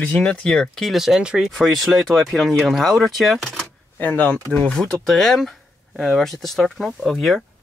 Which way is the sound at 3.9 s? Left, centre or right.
Left.